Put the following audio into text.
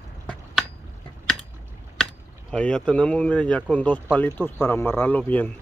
Ahí ya tenemos, miren, ya con dos palitos para amarrarlo bien.